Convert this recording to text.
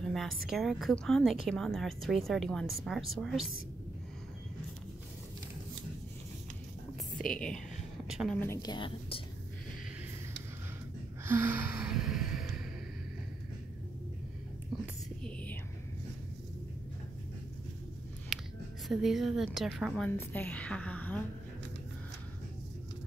A mascara coupon that came out in our 331 Smart Source. Let's see which one I'm going to get. Let's see. So these are the different ones they have.